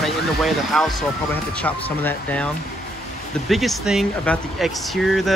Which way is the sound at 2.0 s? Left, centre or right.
Centre.